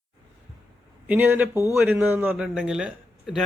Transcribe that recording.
ഇനി അതിന്റെ പൂ വരുന്നതെന്ന് പറഞ്ഞിട്ടുണ്ടെങ്കിൽ